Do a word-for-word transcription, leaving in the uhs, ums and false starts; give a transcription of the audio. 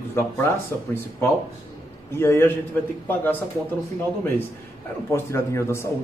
Da praça principal, e aí a gente vai ter que pagar essa conta no final do mês. Eu não posso tirar dinheiro da saúde.